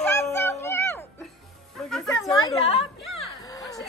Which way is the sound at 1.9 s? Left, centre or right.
Centre.